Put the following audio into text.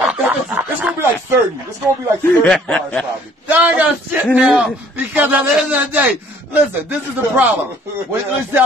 It's gonna be like 30. It's gonna be like 30 bars probably. I got shit now because at the end of the day, listen, this is the problem. When